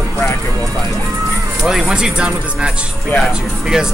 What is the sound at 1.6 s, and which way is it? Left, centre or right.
Speech, centre.